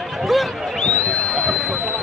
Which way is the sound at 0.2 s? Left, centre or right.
Centre.